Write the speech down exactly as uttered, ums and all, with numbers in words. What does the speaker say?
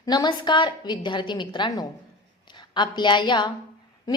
नमस्कार विद्यार्थी मित्रांनो, आपल्या या.